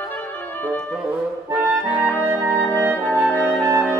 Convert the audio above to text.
(no speech)